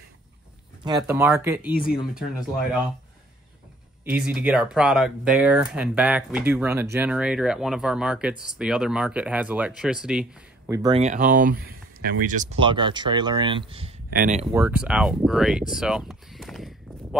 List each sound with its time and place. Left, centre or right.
0.8 s speech: centre
4.0 s speech: centre
14.5 s speech: centre